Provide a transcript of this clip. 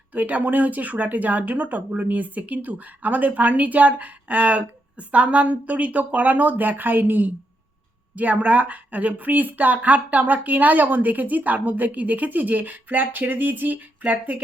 তো এটা মনে হচ্ছে সুরাটে যাওয়ার জন্য টপগুলো নিয়ে এসছে, কিন্তু আমাদের ফার্নিচার স্থানান্তরিত করানো দেখায়নি। যে আমরা যে ফ্রিজটা, খাটটা আমরা কেনা যেমন দেখেছি, তার মধ্যে কি দেখেছি যে ফ্ল্যাট ছেড়ে দিয়েছি, ফ্ল্যাট থেকে।